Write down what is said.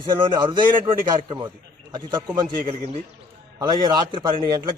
దేశంలోని అరుదైనటువంటి కార్యక్రమం అది, అతి తక్కువ మంది చేయగలిగింది. అలాగే రాత్రి 12 గంటలకి.